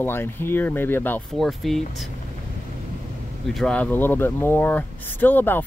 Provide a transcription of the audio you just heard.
Line here, maybe about 4 feet. We drive a little bit more, still about